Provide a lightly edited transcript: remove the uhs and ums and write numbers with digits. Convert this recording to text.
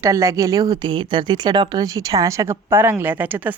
हॉस्पिटलला गेले होते, तर तिथल्या डॉक्टरांशी छान अशा गप्पा रंगल्या. त्याच्यातच.